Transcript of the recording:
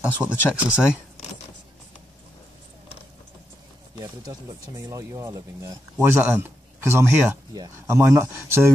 That's what the checks will say. Yeah, but it doesn't look to me like you are living there. Why is that then? Because I'm here. Yeah. Am I not? So.